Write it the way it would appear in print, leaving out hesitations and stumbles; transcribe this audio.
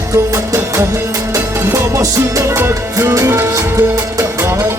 Babasına baktı.